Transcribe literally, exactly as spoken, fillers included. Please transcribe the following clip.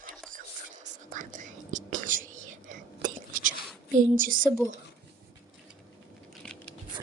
Bugün Fırmasadan iki şeyi deneyeceğim. Birincisi bu.